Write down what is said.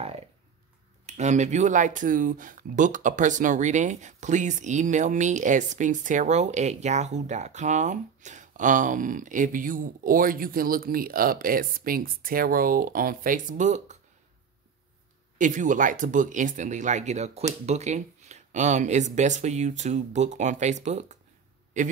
If you would like to book a personal reading, please email me at sphinxtarot@yahoo.com. You can look me up at Sphinx Tarot on Facebook. If you would like to book instantly, like get a quick booking, it's best for you to book on Facebook.